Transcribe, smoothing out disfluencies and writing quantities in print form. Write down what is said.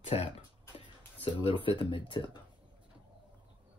tap. So it'll fit the MIG tip.